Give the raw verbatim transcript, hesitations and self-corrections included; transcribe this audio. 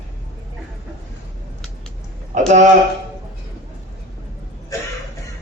आता.